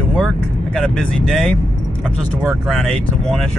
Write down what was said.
To work. I got a busy day. I'm supposed to work around 8 to 1-ish.